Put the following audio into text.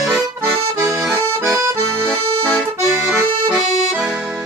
(no speech)